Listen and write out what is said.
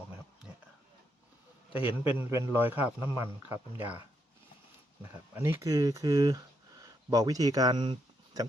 นะครับเนี่ย จะเห็นเป็นรอยคราบน้ำมันคราบน้ำยา นะครับ อันนี้คือ บอกวิธีการสัง